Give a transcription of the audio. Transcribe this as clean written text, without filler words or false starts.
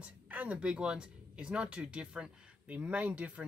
And the big ones is not too different. The main difference